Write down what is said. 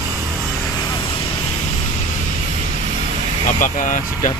Apakah sudah